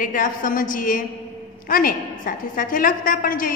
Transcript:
Paragraph સમજીએ અને સાથે સાથે લખતા પણ જઈએ.